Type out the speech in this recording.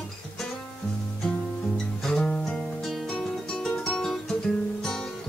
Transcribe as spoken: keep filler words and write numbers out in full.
(no speech)